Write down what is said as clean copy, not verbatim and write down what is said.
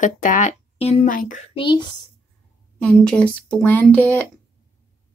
Put that in my crease and just blend it.